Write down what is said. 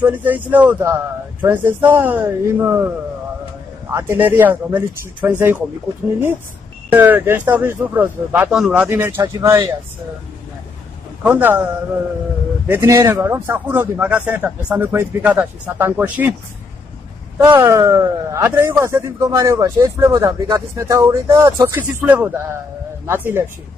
შველიძე იძლეოდა ჩვენზეც და იმ არტილერიას, რომელიც ჩვენზე იყო მიკუთვნილი. გენშტაბის უფროს ბატონ ვლადიმერ ჩაჩიბაიას მქონდა ბედნიერება, რომ მსახურობდი მაგასთან ერთად მესამე ქვეით ბრიგადაში სატანკოში და ადრე იყო ასეთი მდგომარეობა, შეიცვლებოდა ბრიგადის მეთაური და ცოცხლიც იცვლებოდა ნაწილებში.